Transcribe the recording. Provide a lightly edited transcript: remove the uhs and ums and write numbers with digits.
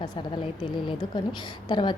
సరదాలు అయితే తెలియలేదు. కానీ తర్వాత.